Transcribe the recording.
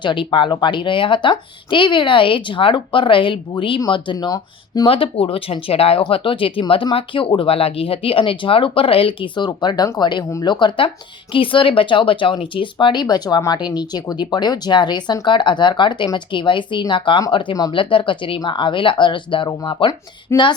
ચડી પાલો પાડી રહ્યા હતા. તે વેળાએ ઝાડ ઉપર રહેલ ભૂરી મધનો મધપૂડો છંછેડાયો હતો, જેથી મધમાખીઓ ઉડવા લાગી હતી અને ઝાડ ઉપર રહેલ કિશોર ઉપર ડંખ વડે હુમલો કરતા કિશોરે બચાવ બચાવની ચીસ પાડી બચવા માટે નીચે કૂદી પડ્યો. જ્યાં રેશન કાર્ડ, આધાર કાર્ડ તેમજ કેવાયસીના કામ અર્થે મામલતદાર કચેરીમાં આવેલા અરજદારોમાં પણ ના.